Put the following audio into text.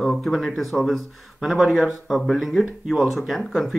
Kubernetes service, whenever you are building it, you also can configure.